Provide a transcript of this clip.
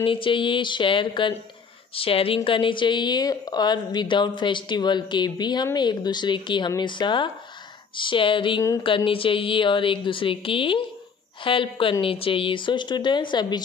चाहिए, शेयरिंग करनी चाहिए और विदाउट फेस्टिवल के भी हमें एक दूसरे की हमेशा शेयरिंग करनी चाहिए और एक दूसरे की हेल्प करनी चाहिए। सो स्टूडेंट्स, अभी।